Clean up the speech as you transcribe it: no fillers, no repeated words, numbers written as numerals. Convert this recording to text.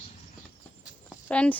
Friends.